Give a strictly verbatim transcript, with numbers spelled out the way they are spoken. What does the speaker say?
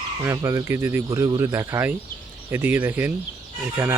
আমি আপনাদেরকে যদি ঘুরে ঘুরে দেখাই, এদিকে দেখেন এখানে।